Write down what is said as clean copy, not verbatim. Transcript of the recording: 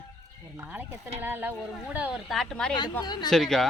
ஒரு நாளைக்கு எத்தனை கிலோ இல்லை, ஒரு மூடை ஒரு தாட்டு மாதிரி எடுப்போம். சரிக்கா.